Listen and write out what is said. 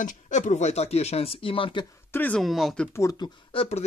Aproveita aqui a chance e marca 3-1, malta. Porto a perder.